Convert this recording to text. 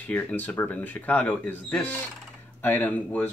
Here in suburban Chicago is this item was